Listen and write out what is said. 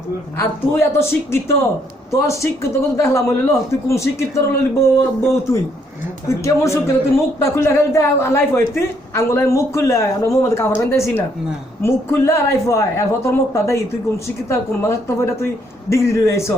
আর তুই এত শিক্ষিত, তোর শিক্ষিত কিন্তু দেখলাম হইল, তুই কোন শিক্ষিত লইলি বউ, তুই তুই কেমন শিক্ষিত? তুই মুখটা খুললে খালি লাইফ হয়, তুই আঙ্গুলের মুখ খুললে আমরা মুখ মধ্যে কাপড় পেনতেছি না, মুখ খুললে লাইফ হয়। এরপর তোর মুখটা দেই, তুই কোন শিক্ষিত, কোন মাসের তো তুই ডিগ্রি লই আইছ।